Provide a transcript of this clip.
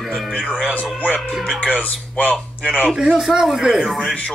That Peter has a whip because, well, you know. What the hell sound was that? Your racial.